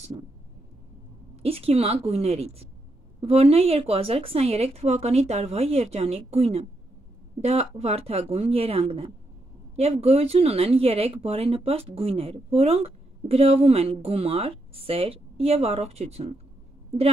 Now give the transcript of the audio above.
Իսկ հիմա գույներից։ Որն է 2023 թվականի տարվա երջանիկ գույնը։ Դա վարդագույն երանգն է։ Եվ գոյություն ունեն երեք բարենպաստ գույներ, որոնք գրավում են գումար, սեր և առողջություն։